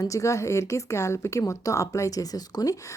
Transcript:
మంచిగా హెయిర్కి స్కాల్ప్కి మొత్తం అప్లై చేసేసుకొని.